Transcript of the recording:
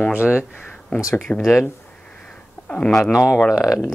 Manger, on s'occupe d'elle. Maintenant, voilà,